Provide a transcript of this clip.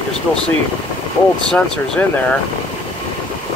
You can still see old sensors in there.